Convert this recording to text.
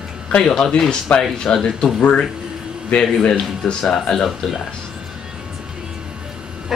Kayo, how do you inspire each other to work very well dito sa A Love to Last?